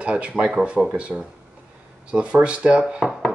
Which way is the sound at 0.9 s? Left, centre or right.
Centre.